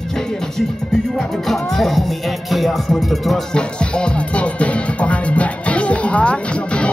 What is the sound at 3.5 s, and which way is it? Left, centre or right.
Music, centre.